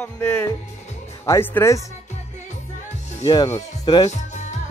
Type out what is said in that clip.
Doamne! Ai stres? Ia, nu, stres?